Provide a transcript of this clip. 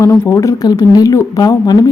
మనం పౌడర్ కలిపిన నీళ్లు బావ మన.